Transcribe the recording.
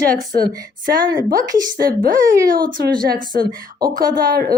Sen bak işte böyle oturacaksın. O kadar.